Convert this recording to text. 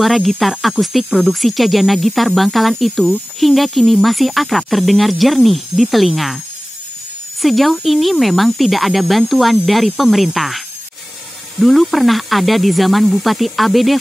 Suara gitar akustik produksi Cajana Gitar Bangkalan itu hingga kini masih akrab terdengar jernih di telinga. Sejauh ini memang tidak ada bantuan dari pemerintah. Dulu pernah ada di zaman Bupati ABD.